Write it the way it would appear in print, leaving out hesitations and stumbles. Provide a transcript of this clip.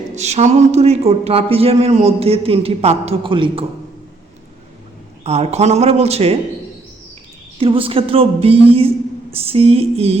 সামান্তরিক ও ট্রাপিজিয়ামের মধ্যে তিনটি পার্থক্য লিখো। আর খ নম্বরে বলছে ত্রিভুজ ক্ষেত্র BCE।